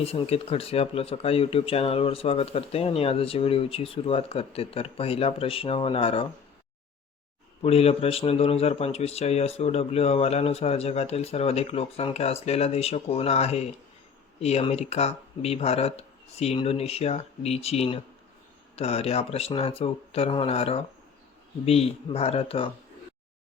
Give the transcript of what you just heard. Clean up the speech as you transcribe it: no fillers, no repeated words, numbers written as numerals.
मी संकेत खडसे आपलं सकाळ यूट्यूब चॅनलवर स्वागत करते आणि आजच्या व्हिडिओची सुरुवात करते. तर पहिला प्रश्न होणार, पुढील प्रश्न, 2025च्या SOW अहवालानुसार जगातील सर्वाधिक लोकसंख्या असलेला देश कोण आहे? ए America, B Bharat, C Indonesia, D चीन. तर या प्रश्नाचं उत्तर होणार बी भारत.